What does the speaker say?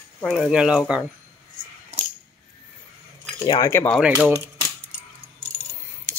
Bán được alo còn. Rồi cái bộ này luôn.